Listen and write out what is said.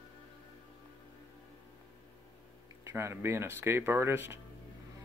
Trying to be an escape artist?